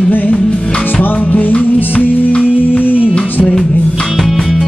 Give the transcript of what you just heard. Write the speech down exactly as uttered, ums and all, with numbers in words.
Sparkling, stealing, slaying.